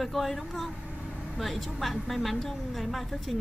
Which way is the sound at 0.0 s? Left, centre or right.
Centre.